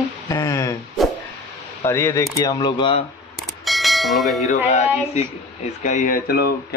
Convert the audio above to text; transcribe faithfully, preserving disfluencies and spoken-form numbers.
और ये देखिए हम लोग का हम लोग का हीरो का आज इसी इसका ही है। चलो।